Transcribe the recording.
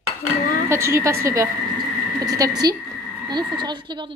Toi, tu lui passes le beurre. Petit à petit. Non, il faut que tu rajoutes le beurre.